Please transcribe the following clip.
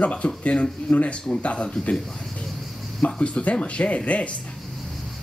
Roba, insomma, che non è scontata da tutte le parti. Ma questo tema c'è e resta.